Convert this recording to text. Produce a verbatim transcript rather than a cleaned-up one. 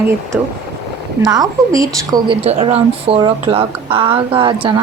ಚೆನ್ನಾಗಿತ್ತು. ನಾವು ಬೀಚ್ಗೆ ಹೋಗಿದ್ದು ಅರೌಂಡ್ ಫೋರ್ ಓ ಕ್ಲಾಕ್. ಆಗ ಜನ.